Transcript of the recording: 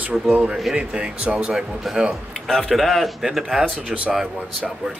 Were blown or anything, so I was like, what the hell? After that, then the passenger side one stopped working.